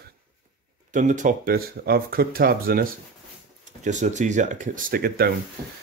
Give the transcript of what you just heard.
Done the top bit. I've cut tabs in it, just so it's easier to stick it down.